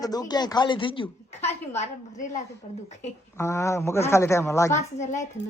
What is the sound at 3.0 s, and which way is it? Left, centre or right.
A man's voice, centre.